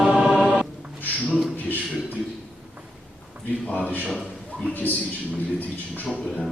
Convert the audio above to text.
Şunu keşfettik. Bir padişah ülkesi için, milleti için çok önemli.